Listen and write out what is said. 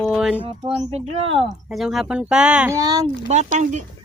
Hapon, Pedro. Maayong hapon pa. Ang batang.